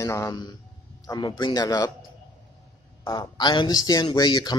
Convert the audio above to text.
And I'm gonna bring that up. I understand where you're coming.